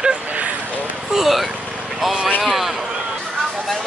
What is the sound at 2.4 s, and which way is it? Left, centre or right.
Speech, centre.